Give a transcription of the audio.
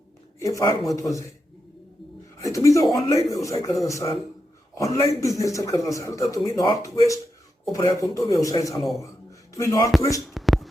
हे फार महत्त्वाचं आहे. आणि तुम्ही जर ऑनलाईन व्यवसाय करत असाल, ऑनलाईन बिझनेस जर करत असाल, तर तुम्ही नॉर्थ वेस्ट कोपऱ्यातून तो व्यवसाय चालवावा. तुम्ही नॉर्थ वेस्ट.